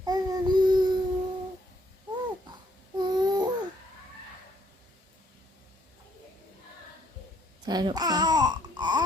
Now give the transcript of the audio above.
ใช่ลูกใช่